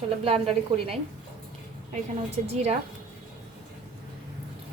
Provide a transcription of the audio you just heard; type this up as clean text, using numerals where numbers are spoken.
আসলে ব্লেন্ডারে করি নাই। আর এখানে হচ্ছে জিরা।